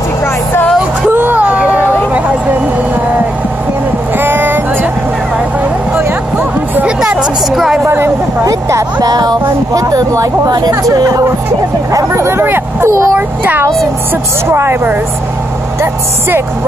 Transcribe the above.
So cool! My husband in the Canada. And oh yeah? Firefighter. Oh yeah, cool. Hit that subscribe button, hit that bell, hit the like button too. And we're literally at 4,000 subscribers. That's sick.